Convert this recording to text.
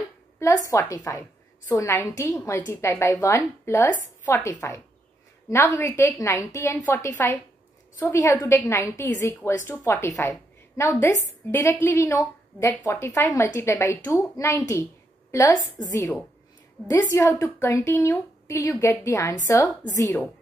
plus 45. So 90 multiplied by 1 plus 45. Now we will take 90 and 45. So we have to take 90 is equals to 45. Now this directly we know that 45 multiplied by 2, 90 plus 0. This you have to continue till you get the answer 0.